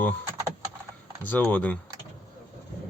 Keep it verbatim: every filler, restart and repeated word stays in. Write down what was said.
Заводимо.